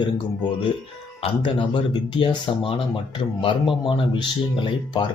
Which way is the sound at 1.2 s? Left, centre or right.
Centre.